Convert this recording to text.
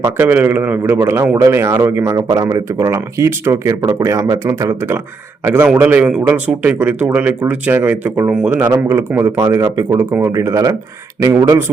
பக்க விளைவுகளை நம்ம விடுபடலாம். உடலை ஆரோக்கியமாக பராமரித்துக் கொள்ளலாம். ஹீட் ஸ்ட்ரோக் ஏற்படக்கூடிய ஆபத்தெல்லாம் தடுத்துக்கலாம். அதுதான் உடலை வந்து உடல் சூட்டை குறித்து உடலை குளிர்ச்சியாக வைத்துக் கொள்ளும் போது நரம்புகளுக்கும் அது பாதுகாப்பை கொடுக்கும். அப்படின்றதால நீங்கள் உடல்